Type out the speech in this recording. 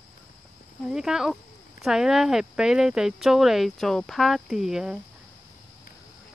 呢間屋仔呢係俾你哋租嚟做 party 嘅。